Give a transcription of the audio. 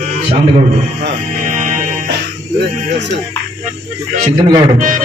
ಶಾಂತಗೌಡರು, ಸಿದ್ದನಗೌಡರು.